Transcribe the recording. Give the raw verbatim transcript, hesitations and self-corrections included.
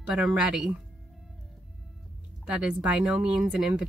But I'm ready. That is by no means an invitation.